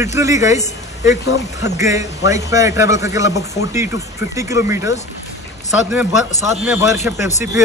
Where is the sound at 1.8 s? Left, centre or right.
Centre.